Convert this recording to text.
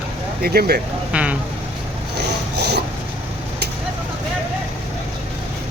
এই ক্যাম্পের। হুম।